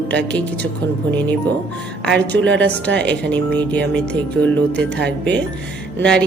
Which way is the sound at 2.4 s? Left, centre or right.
Right.